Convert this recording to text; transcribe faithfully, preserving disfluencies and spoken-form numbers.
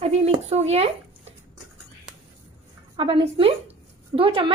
अभी मिक्स हो गया है। अब हम इसमें दो चम्मच।